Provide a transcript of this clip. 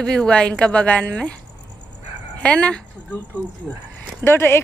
भी हुआ है इनका बगान में, है ना? दो ठो एक।